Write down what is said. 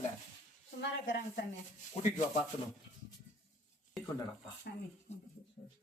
சுமாரா இருக்கிறாங்க சாமி. கூட்டிட்டு வா, பார்க்கணும். கொண்டாடப்பா. சாமி.